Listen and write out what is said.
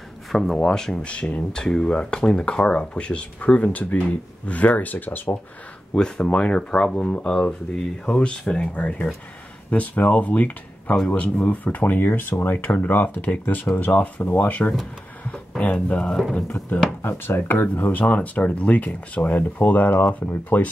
From the washing machine to clean the car up, which has proven to be very successful, with the minor problem of the hose fitting right here. This valve leaked, probably wasn't moved for 20 years, so when I turned it off to take this hose off for the washer and put the outside garden hose on, it started leaking. So I had to pull that off and replace